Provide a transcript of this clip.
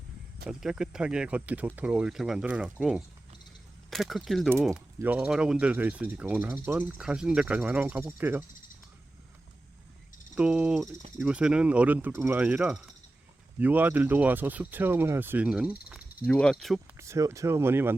아주 깨끗하게 걷기 좋도록 이렇게 만들어 놨고, 테크길도 여러 군데서 있으니까 오늘 한번 가시는 데까지 한번 가볼게요. 또 이곳에는 어른들뿐만 아니라 유아들도 와서 숲 체험을 할 수 있는 유아숲 체험원이.